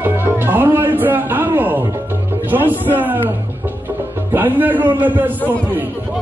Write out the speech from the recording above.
All right, Aaron, just can you go latest topic?